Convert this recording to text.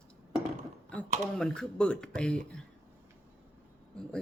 เอากล้องมันคือเบิดไป